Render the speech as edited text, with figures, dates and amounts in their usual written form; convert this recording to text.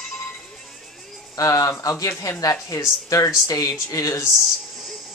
I'll give him that his third stage is...